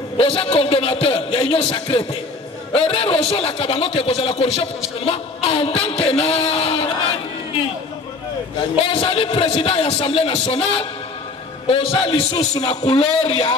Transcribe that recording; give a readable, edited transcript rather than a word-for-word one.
Oza coordonnateur ya Union sacrée te. Erreur ozolaka bango ke kozala corrigé prochainement en tant que nani? Ozali président ya Assemblée nationale, oza lisusu na couleur ya.